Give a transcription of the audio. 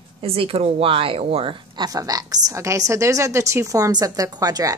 is equal to y or f of x. Okay, so those are the two forms of the quadratic.